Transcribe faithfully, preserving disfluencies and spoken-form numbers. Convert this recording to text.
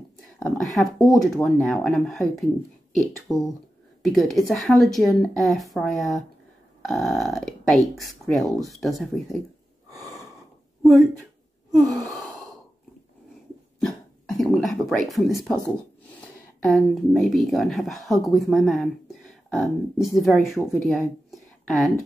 Um, I have ordered one now and I'm hoping it will be good. It's a halogen air fryer. Uh, it bakes, grills, does everything. Right. I think I'm gonna have a break from this puzzle and maybe go and have a hug with my man. Um, this is a very short video, and